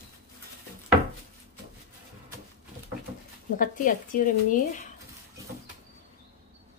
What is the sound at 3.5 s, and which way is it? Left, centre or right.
Speech, left.